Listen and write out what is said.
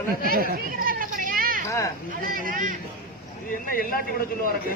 இது என்ன எல்லாத்தையும் விட சொல்லுவாரு.